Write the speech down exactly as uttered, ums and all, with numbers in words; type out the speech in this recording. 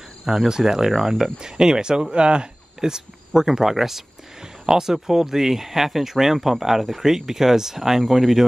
Um, you'll see that later on. But anyway, so uh, it's work in progress. Also pulled the half inch ram pump out of the creek because I'm going to be doing